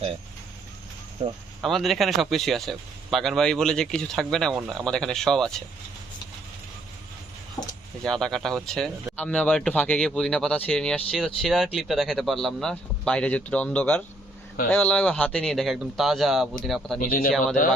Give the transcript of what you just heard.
হ্যাঁ। তো আমাদের এখানে সবকিছুই আছে, বাগান বাড়ি বলে যে কিছু থাকবে না এমন না, আমাদের এখানে সব আছে। এই যে আদা কাটা হচ্ছে। আমি আবার একটু ফাঁকে গিয়ে পুদিনা পাতা ছিঁড়ে নিয়ে আসছি। তো ছিঁড়ার ক্লিপটা দেখাতে পারলাম না, বাইরে যেহেতু অন্ধকার, তাই বললাম একবার হাতে নিয়ে দেখে একদম তাজা পুদিনা পাতা নিয়ে এসেছি আমাদের।